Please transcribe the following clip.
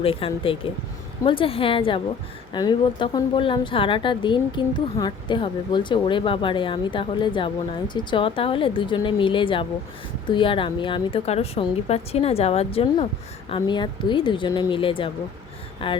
এখান থেকে। বলছে হ্যাঁ যাব। আমি তখন বললাম সারাটা দিন কিন্তু হাঁটতে হবে। বলছে ওরে বাবারে, আমি তাহলে যাব না। আমি বলছি চ তাহলে দুজনে মিলে যাব, তুই আর আমি। আমি তো কারোর সঙ্গী পাচ্ছি না যাওয়ার জন্য, আমি আর তুই দুজনে মিলে যাব। আর।